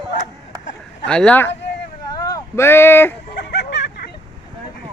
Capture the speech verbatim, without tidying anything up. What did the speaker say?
Ala. Be.